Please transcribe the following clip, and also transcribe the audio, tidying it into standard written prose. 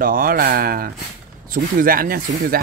Đó là súng thư giãn nhé, súng thư giãn.